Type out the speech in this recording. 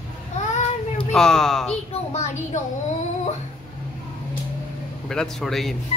बेटा छोड़ेगी नहीं।